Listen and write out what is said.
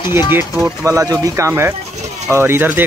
ये gate vote वाला जो भी काम है। और इधर देख।